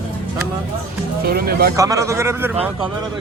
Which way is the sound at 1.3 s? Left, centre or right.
Right.